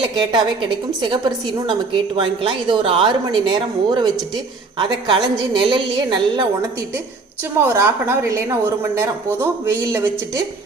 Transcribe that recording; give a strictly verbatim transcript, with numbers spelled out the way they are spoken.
கேட்டாவே கிடைக்கும். சிகப்பரிசினும் நம்ம கேட்டு வாங்கிக்கலாம். இதை ஒரு ஆறு மணி நேரம் ஊற வச்சுட்டு அதை களைஞ்சி நிழல்லையே நல்லா உணர்த்திட்டு சும்மா ஒரு of an hour இல்லைன்னா ஒரு மணி நேரம் போதும் வெயிலில் வச்சுட்டு.